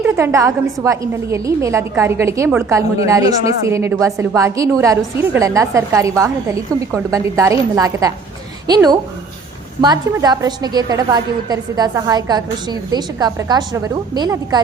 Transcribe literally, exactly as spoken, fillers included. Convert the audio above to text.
ಕೇಂದ್ರ ತಂಡ ಆಗಮಿಸುವ ಹಿನ್ನೆಲೆಯಲ್ಲಿ ಮೇಲಾಧಿಕಾರಿಗಳಿಗೆ ಮೊಳಕಾಲ್ಮೂರಿನ ರೇಷ್ಮೆ ಸೀರೆ ನೀಡುವ ಸಲುವಾಗಿ ನೂರಾರು ಸೀರೆಗಳನ್ನು ಸರ್ಕಾರಿ ವಾಹನದಲ್ಲಿ ತುಂಬಿಕೊಂಡು ಬಂದಿದ್ದಾರೆ ಎನ್ನಲಾಗಿದೆ. ಇನ್ನು ಮಾಧ್ಯಮದ ಪ್ರಶ್ನೆಗೆ ತಡವಾಗಿ ಉತ್ತರಿಸಿದ ಸಹಾಯಕ ಕೃಷಿ ನಿರ್ದೇಶಕ ಪ್ರಕಾಶ್ ರವರು ಮೇಲಾಧಿಕಾರಿ.